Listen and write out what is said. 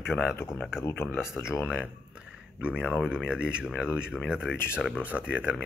Campionato, come accaduto nella stagione 2009-2010, 2012-2013, sarebbero stati determinanti.